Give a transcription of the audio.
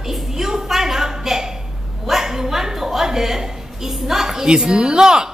If you find out that what you want to order is not in It's not.